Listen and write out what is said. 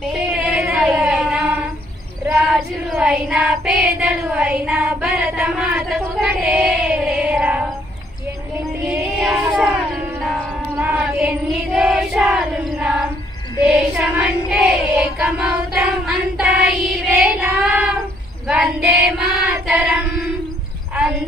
పేదలైనా రాజులు అయినా పేదలు అయినా భరతమాతకొకటే లేరా. ఎన్ని దేశాలున్నా మాకెన్ని దోషాలున్నా దేశమంటే ఏకమవుతాం అంతా ఈ వేళ. వందే మాతరం.